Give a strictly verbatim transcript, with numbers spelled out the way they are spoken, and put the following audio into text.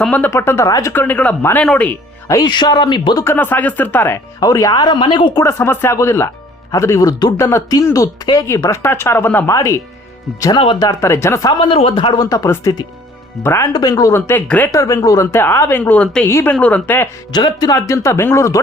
ಸಂಬಂಧಪಟ್ಟಂತ ರಾಜಕಾರಣಿಗಳ ಮನೆ ನೋಡಿ, ಐಷಾರಾಮಿ ಬದುಕನ್ನ ಸಾಗಿಸ್ತಿರ್ತಾರೆ. ಅವ್ರು ಯಾರ ಮನೆಗೂ ಕೂಡ ಸಮಸ್ಯೆ ಆಗೋದಿಲ್ಲ. ಆದ್ರೆ ಇವರು ದುಡ್ಡನ್ನ ತಿಂದು ತೇಗಿ ಭ್ರಷ್ಟಾಚಾರವನ್ನ ಮಾಡಿ ಜನ ಒದ್ದಾಡ್ತಾರೆ, ಜನಸಾಮಾನ್ಯರು ಒದ್ದಾಡುವಂತ ಪರಿಸ್ಥಿತಿ. ಬ್ರ್ಯಾಂಡ್ ಬೆಂಗಳೂರಂತೆ, ಗ್ರೇಟರ್ ಬೆಂಗಳೂರಂತೆ, ಆ ಬೆಂಗಳೂರಂತೆ, ಈ ಬೆಂಗಳೂರಂತೆ, ಜಗತ್ತಿನಾದ್ಯಂತ ಬೆಂಗಳೂರು ದೊಡ್ಡ.